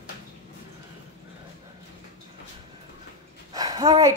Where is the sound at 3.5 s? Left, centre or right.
Centre.